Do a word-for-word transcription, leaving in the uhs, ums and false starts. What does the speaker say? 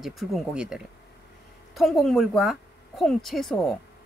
붉은 고기들을. 통곡물과 콩, 채소.